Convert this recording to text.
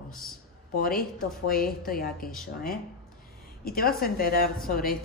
Por esto fue esto y aquello, ¿eh? Y te vas a enterar sobre